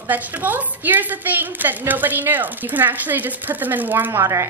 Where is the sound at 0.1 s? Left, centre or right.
Right.